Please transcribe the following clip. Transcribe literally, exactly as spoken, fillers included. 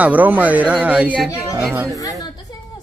Broma, dirán. Ahí sí. Ajá. Ah, no, entonces.